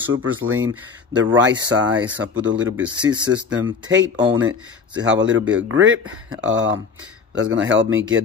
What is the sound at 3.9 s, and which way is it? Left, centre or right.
Speech, right.